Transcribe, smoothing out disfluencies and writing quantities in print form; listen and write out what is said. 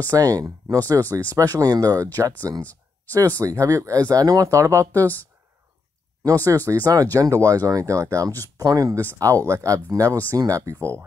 Saying. No, seriously, especially in the Jetsons. Seriously, has anyone thought about this? No, seriously, it's not agenda-wise or anything like that. I'm just pointing this out. Like, I've never seen that before.